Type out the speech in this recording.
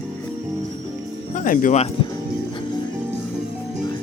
А, і бювет.